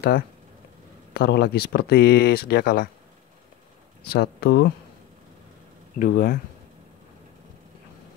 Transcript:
Kita taruh lagi seperti sedia kala. 1, 2.